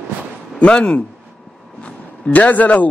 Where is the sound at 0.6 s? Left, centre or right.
Left.